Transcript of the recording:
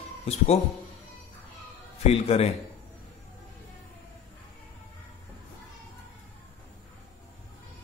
उसको फील करें।